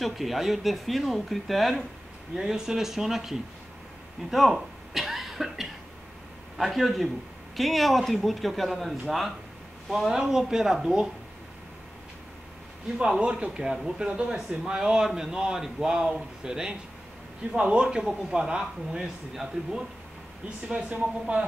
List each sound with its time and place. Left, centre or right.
0.0 s speech: centre
4.3 s a sound: centre
6.6 s speech: centre
13.0 s speech: right
13.5 s speech: centre
21.0 s speech: right